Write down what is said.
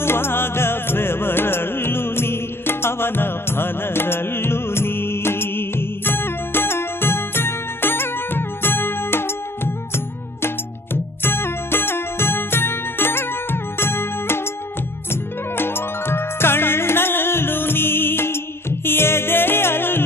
ಬೆವರಲ್ಲೂ ನೀ, ಅವನ ಫಲದಲ್ಲೂ ನೀ. ಕಣ್ಣಲ್ಲೂ ನೀ, ಎದೆಯಲ್ಲೂ.